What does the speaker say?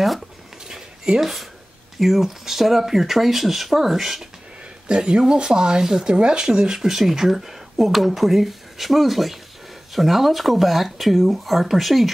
If you've set up your traces first, that you will find that the rest of this procedure will go pretty smoothly. So now let's go back to our procedure.